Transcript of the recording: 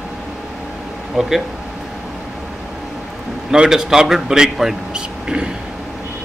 Okay. Now it has stopped at breakpoint.